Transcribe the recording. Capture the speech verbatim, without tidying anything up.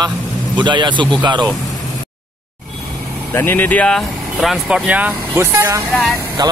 Budaya suku Karo. Dan ini dia transportnya, busnya. Kalau